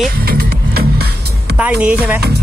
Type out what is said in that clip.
ใต้นี้ใช่ไหม